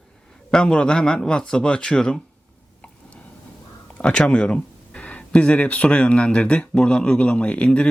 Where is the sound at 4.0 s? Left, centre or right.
Centre.